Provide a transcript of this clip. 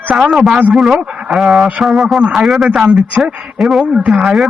চালানো বাসগুলো সব এখন হাইওয়েতে টান দিচ্ছে এবং হাইওয়ে।